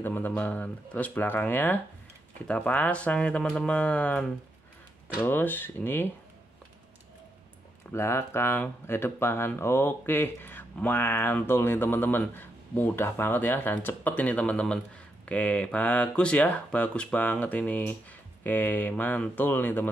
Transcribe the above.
Teman-teman. Terus belakangnya kita pasang nih teman-teman. Terus ini belakang, depan. Oke, mantul nih teman-teman. Mudah banget ya dan cepet ini teman-teman. Oke, bagus ya, bagus banget ini. Oke, mantul nih teman.